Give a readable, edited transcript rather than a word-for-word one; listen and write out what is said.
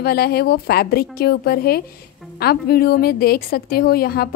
वाला है वो फैब्रिक के ऊपर है। आप वीडियो में देख सकते हो यहाँ।